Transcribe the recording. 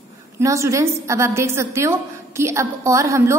Now students, अब आप देख सकते हो कि अब और हम लोग।